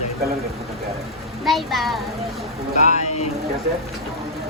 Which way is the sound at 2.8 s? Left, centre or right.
Left.